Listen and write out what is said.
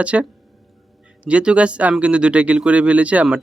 আছে। যেহেতু গাইস আমি কিন্তু দুইটা কিল করে ফেলেছি, আমার।